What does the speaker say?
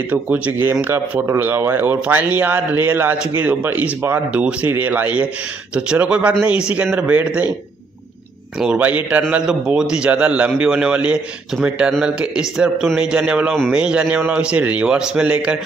तो कुछ गेम का फोटो लगा हुआ है। और फाइनली यार रेल आ चुकी है, ऊपर इस बार दूसरी रेल आई है। तो चलो कोई बात नहीं, इसी के अंदर बैठते हैं। और भाई ये टनल तो बहुत ही ज़्यादा लंबी होने वाली है, तो मैं टनल के इस तरफ तो नहीं जाने वाला हूँ, मैं जाने वाला हूँ इसे रिवर्स में लेकर।